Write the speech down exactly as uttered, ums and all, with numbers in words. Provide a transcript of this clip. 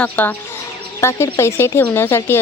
नका. पाकीट पैसे ठेवण्यासाठी.